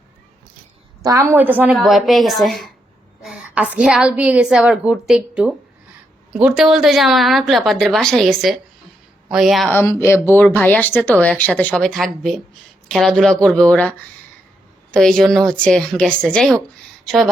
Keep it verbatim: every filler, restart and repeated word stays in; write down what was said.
তো আম্মু হইতেছে অনেক ভয় পেয়ে গেছে। আজকে আলবিয়ে গেছে আবার ঘুরতে, একটু ঘুরতে বলতে যে আমার আনারকুলা আপাদের বাসায় গেছে, ওই বোর ভাই আসছে তো একসাথে সবাই থাকবে, খেলাধুলা করবে ওরা, তো এই জন্য হচ্ছে গেছে। যাই হোক সবাই।